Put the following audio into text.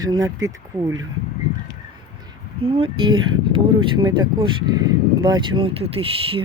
На підкулю. Ну і поруч ми також бачимо тут іще.